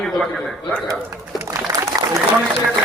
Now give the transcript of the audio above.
उभा केलंय बरं का. 1900.